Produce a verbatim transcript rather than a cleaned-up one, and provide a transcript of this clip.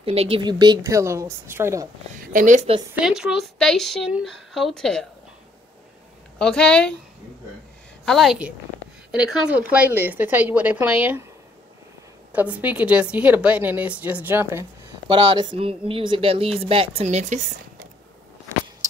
And they give you big pillows, straight up. And it's the Central Station Hotel. Okay? Okay. I like it. And it comes with playlists. They tell you what they're playing. Because the speaker just, you hit a button and it's just jumping. But all this music that leads back to Memphis.